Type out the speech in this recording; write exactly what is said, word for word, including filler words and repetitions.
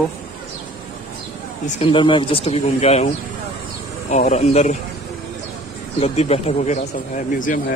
इसके अंदर मैं जस्ट अभी घूम के आया हूँ और अंदर गद्दी बैठक वगैरह सब है, म्यूजियम है।